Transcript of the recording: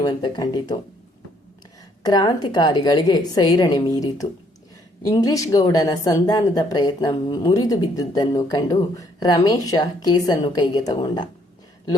ಇರುವಂತೆ ಕಂಡಿತು. ಕ್ರಾಂತಿಕಾರಿಗಳಿಗೆ ಸೈರಣೆ ಮೀರಿತು. ಇಂಗ್ಲಿಷ್ ಗೌಡನ ಸಂಧಾನದ ಪ್ರಯತ್ನ ಮುರಿದು ಬಿದ್ದುದನ್ನು ಕಂಡು ರಮೇಶ ಕೇಸನ್ನು ಕೈಗೆ ತಗೊಂಡ.